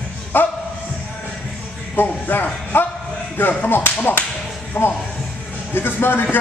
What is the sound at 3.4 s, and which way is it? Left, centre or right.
Whip, left.